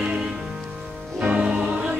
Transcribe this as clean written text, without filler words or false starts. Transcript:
我。